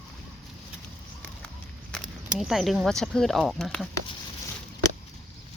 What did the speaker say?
นี่แต่ดึงวัชพืชออกนะคะ